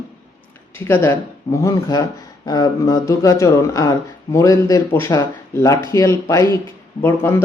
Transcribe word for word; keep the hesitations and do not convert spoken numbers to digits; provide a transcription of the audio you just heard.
ঠিকাদার মোহন খাঁ, দুর্গাচরণ আর মোরেলদের পোষা লাঠিয়াল পাইক বরকন্দাজ।